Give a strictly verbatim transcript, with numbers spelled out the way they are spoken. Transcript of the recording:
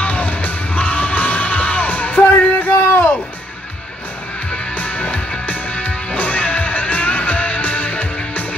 thirty to go.